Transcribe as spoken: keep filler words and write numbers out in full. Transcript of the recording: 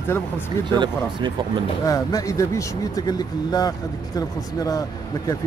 ثلاثة آلاف وخمسمية درهم أخرى. ثلاثة آلاف وخمسمية فوق منه. آه ما إذا بيه شوية قال لك لا، هذيك ثلاثة آلاف وخمسمية راه ما كافي.